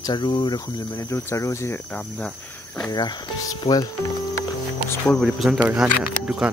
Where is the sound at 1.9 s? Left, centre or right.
Centre.